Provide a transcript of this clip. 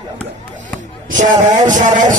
شاباش شاباش۔